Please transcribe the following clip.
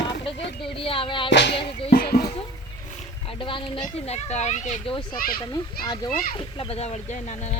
આપણે જો દુરિયા હવે આવી ગયા છે, જોઈ શકો છો. અડવાનું નથી ને, કારણ કે જોઈ શકો તમે, આ જુઓ કેટલા બધા વળગ્યા નાના.